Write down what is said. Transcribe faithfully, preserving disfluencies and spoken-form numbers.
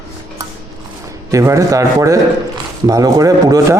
এবারে তারপরে ভালো করে পুরোটা।